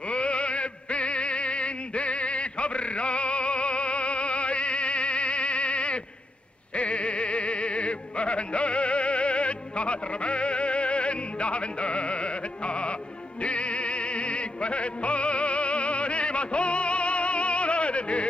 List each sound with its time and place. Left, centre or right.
0.1 s music: left